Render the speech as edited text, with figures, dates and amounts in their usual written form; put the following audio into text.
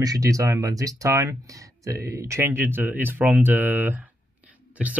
Design, but this time they changed it from the.